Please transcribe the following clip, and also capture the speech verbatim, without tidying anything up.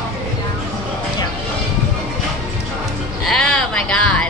Oh my God.